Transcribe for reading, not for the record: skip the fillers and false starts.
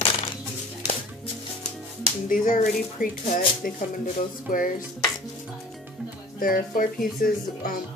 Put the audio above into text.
And these are already pre-cut. They come in little squares. There are 4 pieces.